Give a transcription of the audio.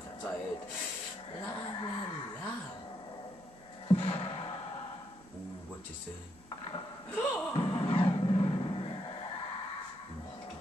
Zeit. La la la. What you say?